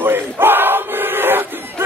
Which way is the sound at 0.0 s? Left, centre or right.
Right.